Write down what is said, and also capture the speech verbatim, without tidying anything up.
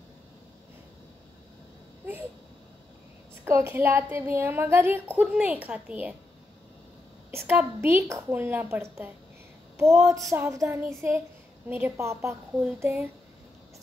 इसको खिलाते भी हैं मगर ये खुद नहीं खाती है, इसका बीक खोलना पड़ता है। बहुत सावधानी से मेरे पापा खोलते हैं।